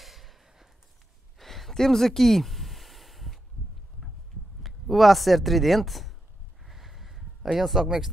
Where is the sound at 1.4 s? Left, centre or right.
Centre.